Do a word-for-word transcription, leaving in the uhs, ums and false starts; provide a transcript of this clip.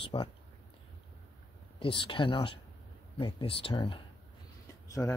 Spot. This cannot make this turn. So that.